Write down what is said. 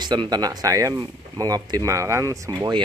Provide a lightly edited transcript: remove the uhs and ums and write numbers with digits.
Sistem ternak saya mengoptimalkan semua.